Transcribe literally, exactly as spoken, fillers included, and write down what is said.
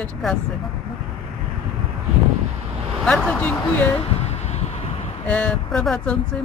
Kasy. Bardzo dziękuję e, prowadzącym.